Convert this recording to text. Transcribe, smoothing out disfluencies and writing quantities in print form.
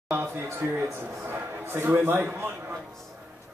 Coffee experiences. Take it away, Mike.